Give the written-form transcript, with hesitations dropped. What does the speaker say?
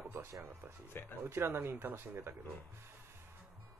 ことはしやんかったし、そうやな。まあ、うちらなりに楽しんでたけど、